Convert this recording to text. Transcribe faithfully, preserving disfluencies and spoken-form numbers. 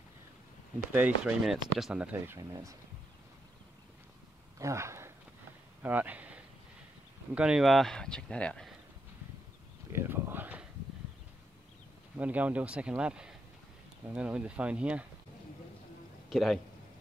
In thirty-three minutes, just under thirty-three minutes. Ah, all right, I'm going to uh, check that out. Beautiful. I'm going to go and do a second lap. I'm going to leave the phone here. G'day.